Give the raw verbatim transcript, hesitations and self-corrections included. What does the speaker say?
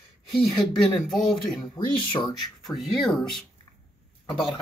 He had been involved in research for years about